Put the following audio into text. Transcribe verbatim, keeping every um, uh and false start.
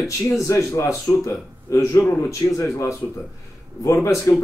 cincizeci la sută, în jurul lui cincizeci la sută, vorbesc în